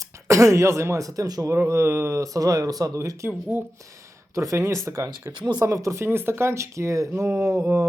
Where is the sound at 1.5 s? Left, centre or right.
Right.